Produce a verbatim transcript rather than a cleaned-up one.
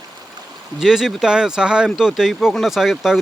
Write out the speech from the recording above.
JCB సహాయంతో తెగిపోకుండా.